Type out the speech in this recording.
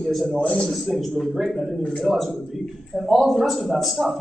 is annoying, and this thing is really great, and I didn't even realize it would be, and all of the rest of that stuff.